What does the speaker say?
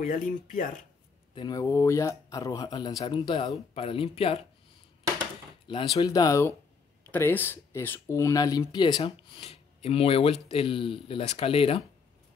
Voy a limpiar. De nuevo voy a lanzar un dado para limpiar. Lanzo el dado 3, es una limpieza. Muevo la escalera.